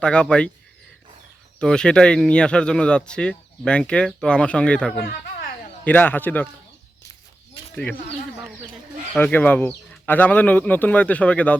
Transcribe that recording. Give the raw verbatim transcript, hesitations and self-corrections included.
টাকা পাই, তো সেটাই নিয়ে আসার জন্য যাচ্ছি ব্যাংকে। তো আমার সঙ্গেই থাকুন। হীরা, হাসি দাও। ঠিক আছে, ওকে বাবু। আচ্ছা, আমাদের ন- নতুন বাড়িতে সবাইকে দাও।